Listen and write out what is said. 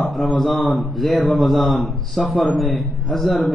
रमज़ान, गैर रमज़ान, सफ़र में, हज़र।